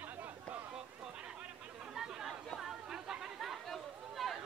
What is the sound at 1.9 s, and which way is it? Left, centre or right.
Chatter, centre.